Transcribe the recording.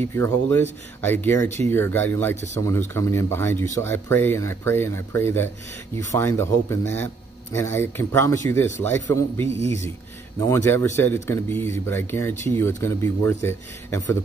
Your hole is, I guarantee you're a guiding light to someone who's coming in behind you. So I pray and I pray and I pray that you find the hope in that. And I can promise you this, life won't be easy. No one's ever said it's going to be easy, but I guarantee you it's going to be worth it. And for the